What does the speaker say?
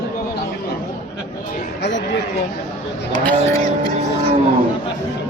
হাজার দুয়েক কম।